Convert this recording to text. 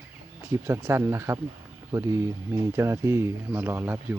คลิปสั้นๆนะครับพอดีมีเจ้าหน้าที่มารอรับอยู่